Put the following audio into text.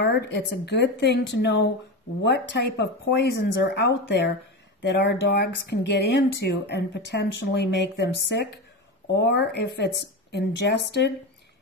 It's a good thing to know what type of poisons are out there that our dogs can get into and potentially make them sick, or if it's ingested,